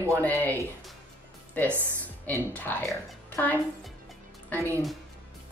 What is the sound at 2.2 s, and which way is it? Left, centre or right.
A woman's voice, left.